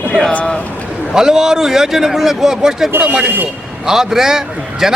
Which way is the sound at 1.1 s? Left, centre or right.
Centre.